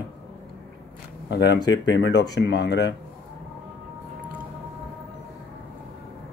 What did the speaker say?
अगर हमसे payment option मांग रहा है।